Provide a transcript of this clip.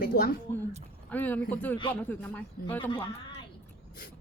ไปทวง อันนี้มีคนซื้อรอบมาถึงนำไหมก็เลยต้องหวง